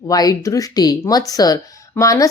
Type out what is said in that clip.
वाईट दृष्टी, मत्सर, मानस.